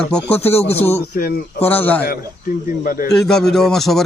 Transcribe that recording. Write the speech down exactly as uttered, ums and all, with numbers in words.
পক্ষ থেকেও কিছু করা যায়, এই দাবিটাও আমার সবার।